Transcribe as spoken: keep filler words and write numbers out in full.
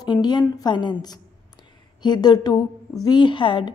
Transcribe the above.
Indian finance. Hitherto we had.